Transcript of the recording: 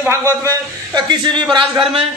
भागवत में या किसी भी बारात घर में।